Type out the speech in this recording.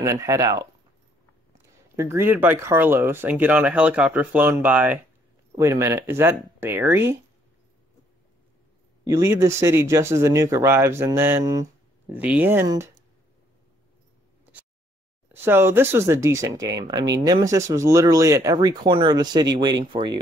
And then head out. You're greeted by Carlos and get on a helicopter flown by... Wait a minute, is that Barry? You leave the city just as the nuke arrives, and then... the end. So this was a decent game. I mean, Nemesis was literally at every corner of the city waiting for you.